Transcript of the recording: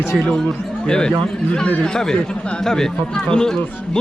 Reçeli olur veya yan ürünleri. Tabii. Paprika. Bunu